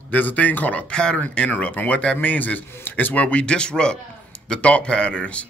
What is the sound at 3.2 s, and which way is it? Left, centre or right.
A man's voice, left.